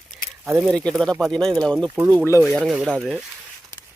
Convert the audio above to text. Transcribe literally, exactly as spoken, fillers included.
அதேமாரி கிட்டத்தட்ட பார்த்தீங்கன்னா இதில் வந்து புழு உள்ளே இறங்க விடாது.